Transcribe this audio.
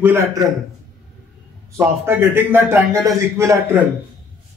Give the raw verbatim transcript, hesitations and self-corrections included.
Equilateral. So after getting that triangle as equilateral,